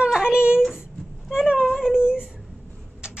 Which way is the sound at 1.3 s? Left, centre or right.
Centre.